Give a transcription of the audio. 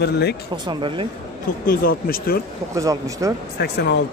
Birlik 91lik 964 964 86.